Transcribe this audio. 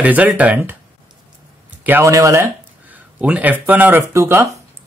Resultant क्या होने वाला है, उन F1 और F2 का।